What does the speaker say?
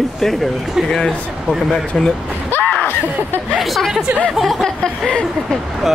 There. Hey guys, welcome back to another.